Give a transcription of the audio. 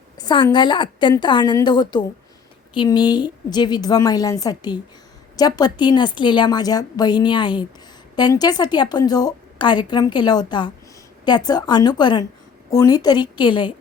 सांगायला अत्यंत आनंद होतो की मी जे विधवा महिलांसाठी, ज्या पती नसलेल्या माझ्या बहिणी आहेत, त्यांच्यासाठी आपण जो कार्यक्रम केला होता त्याचं अनुकरण कोणीतरी केलं आहे.